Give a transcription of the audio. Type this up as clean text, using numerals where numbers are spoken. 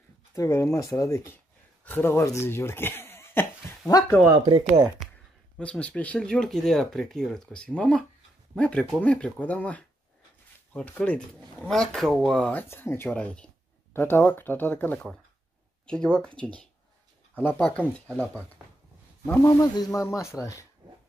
ته ګوره ما سره دی کې خره غوړ دې جوړ کې. ما کوه پرې کوه. اوس مو سپیشل جوړ کې دی پرې کوي ورته کوسي. ماما ما پرې کو، ما پرې کو، دا ما غټ کړی دی. ما کوه، څنګه چورای دی. ټاټا وک، ټاټا کله کوه. چیګي وک، چیګي. الله پاک هم دی، الله پاک. ما ما ما دې ما سره.